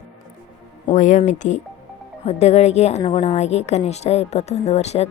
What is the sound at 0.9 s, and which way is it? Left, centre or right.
A woman's voice, left.